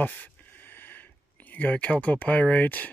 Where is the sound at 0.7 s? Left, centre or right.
Left.